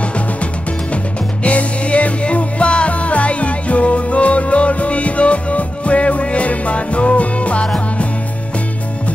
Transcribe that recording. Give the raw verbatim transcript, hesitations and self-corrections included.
El tiempo pasa y yo no lo olvido, fue un hermano para mí.